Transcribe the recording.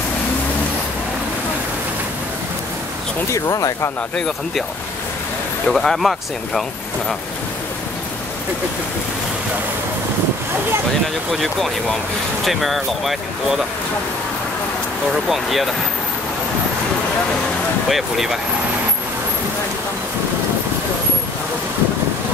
从地图上来看呢，这个很屌，有个 IMAX 影城啊。我现在就过去逛一逛吧，这面老外挺多的，都是逛街的，我也不例外。